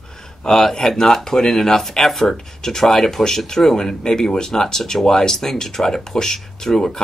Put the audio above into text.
Had not put in enough effort to try to push it through, and maybe it was not such a wise thing to try to push through a